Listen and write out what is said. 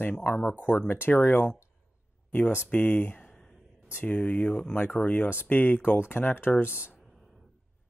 Same ArmorCord material, USB to micro USB, gold connectors.